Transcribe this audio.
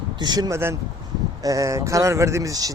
Düşünmeden karar verdiğimiz için.